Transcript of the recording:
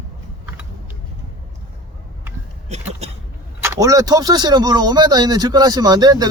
원래 톱 쓰시는 분은 5m 이내 접근하시면 안 되는데.